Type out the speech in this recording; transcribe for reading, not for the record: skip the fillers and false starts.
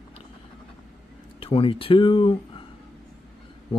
22,